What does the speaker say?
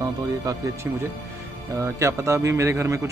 हूँ तो ये काफ़ी अच्छी मुझे क्या पता अभी मेरे घर में कुछ।